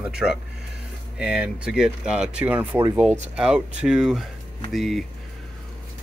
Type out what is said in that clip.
The truck. And to get 240 volts out to the